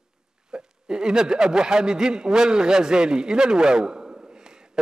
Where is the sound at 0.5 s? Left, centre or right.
Right.